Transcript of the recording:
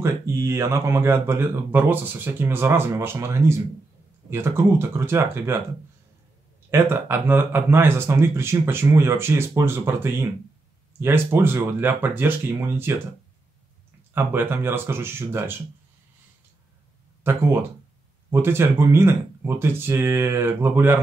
И она помогает бороться со всякими заразами в вашем организме. И это круто, крутяк, ребята. Это одна из основных причин, почему я вообще использую протеин. Я использую его для поддержки иммунитета. Об этом я расскажу чуть-чуть дальше. Так вот, вот эти альбумины, вот эти глобулярные